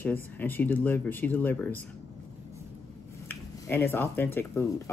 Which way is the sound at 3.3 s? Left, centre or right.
Centre.